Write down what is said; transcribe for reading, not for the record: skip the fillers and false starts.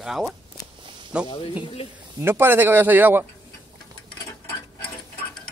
¿Agua? No. No parece que vaya a salir agua.